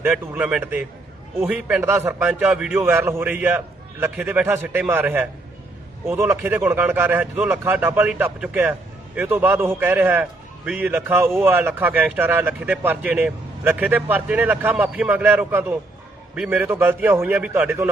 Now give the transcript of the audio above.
ٹورنامنٹ تے اوہی پنڈ دا سرپنچ آ، ویڈیو وائرل ہو رہی آ، لکھے تے بیٹھا سٹے مار رہیا۔ اودوں لکھے دے گن گان کر رہیا۔ جدوں لکھا ڈب والی ٹپ چکیا، ایہہ توں بعد اوہ کہہ رہیا وی لکھا اوہ آ، لکھا گینگسٹر آ، لکھے تے پرچے نیں، لکھے تے پرچے نیں۔ لکھا معافی منگ لیا لوکاں توں وی میرے توں غلطیاں ہوئیاں، وی تہاڈے توں۔